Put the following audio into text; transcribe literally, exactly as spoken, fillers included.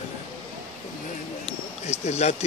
Este es la.